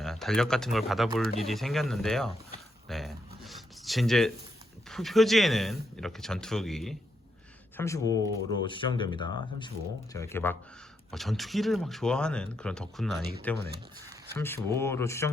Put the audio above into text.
달력 같은 걸 받아볼 일이 생겼는데요. 네, 이제 표지에는 이렇게 전투기 35로 추정됩니다. 35. 제가 이렇게 막 전투기를 막 좋아하는 그런 덕후는 아니기 때문에 35로 추정.